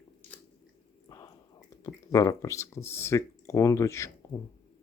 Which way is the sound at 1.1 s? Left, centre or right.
Centre.